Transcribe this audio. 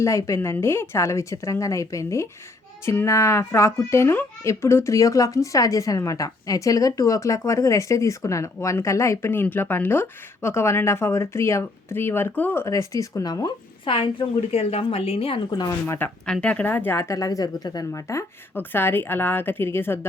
అయిపోయిందండి. చాలా విచిత్రంగానే అయిపోయింది. చిన్న ఫ్రాక్ కుట్టాను. ఎప్పుడు 3 o'clock నుంచి స్టార్ట్ చేశాను అనమాట. యాక్చువల్గా 2 o'clock వరకు రెస్టే తీసుకున్నాను. 1 కల్లా అయిపోయినాయి ఇంట్లో పనులు. ఒక 1.5 అవర్ 3 వరకు రెస్ట్ తీసుకున్నాము. సాయంత్రం గుడికి వెళ్దాం మళ్ళీని అనుకున్నాం అనమాట. అంటే అక్కడ జాతరలాగా జరుగుతుంది అనమాట. ఒకసారి అలాగ తిరిగేసి వద్దాం.